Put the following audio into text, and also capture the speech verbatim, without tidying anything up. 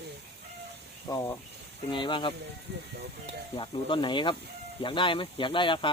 ก็เป็นไงบ้างครับ อยากดูต้นไหนครับ อยากได้ไหมอยากได้ราคา